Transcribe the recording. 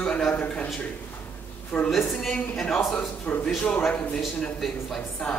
Another country. For listening and also for visual recognition of things like signs.